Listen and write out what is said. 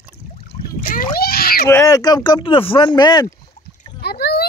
Well, come to the front, man.